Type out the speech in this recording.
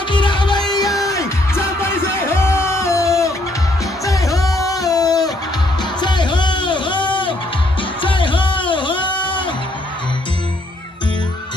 Pinakamaingay! Somebody say ho! Say ho! Say ho! Ho! Say ho! Ho!